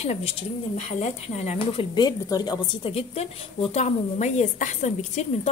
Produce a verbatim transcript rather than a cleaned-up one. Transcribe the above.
إحنا بنشتريه من المحلات، إحنا هنعمله في البيت بطريقة بسيطة جدا وطعمه مميز أحسن بكتير من طعم.